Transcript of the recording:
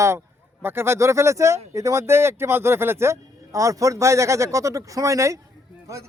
বাক্কার ভাই ধরে ফেলেছে, ইতিমধ্যে একটি মাছ ধরে ফেলেছে। আমার ফরিদ ভাই দেখা যায় কতটুকু সময় নেই।